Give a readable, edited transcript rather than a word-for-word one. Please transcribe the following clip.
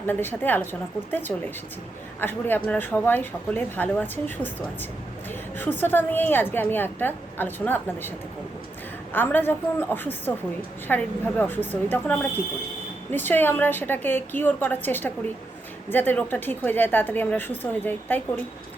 আপনাদের সাথে আলোচনা করতে চলে এসেছি। আশা করি আপনারা সবাই সকলে ভালো আছেন, সুস্থ আছেন। সুস্থতা নিয়েই আজকে আমি একটা আলোচনা আপনাদের সাথে করব। আমরা যখন অসুস্থ হই, শারীরিকভাবে অসুস্থ হই, তখন আমরা কি করি? নিশ্চয়ই আমরা সেটাকে কিওর করার চেষ্টা করি, যাতে রোগটা ঠিক হয়ে যায়, তাড়াতাড়ি আমরা সুস্থ হয়ে যাই, তাই করি।